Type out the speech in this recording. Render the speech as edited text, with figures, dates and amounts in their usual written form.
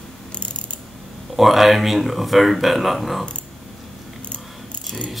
Or I mean, a very bad luck now. Okay,